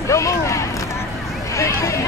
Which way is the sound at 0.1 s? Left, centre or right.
Left.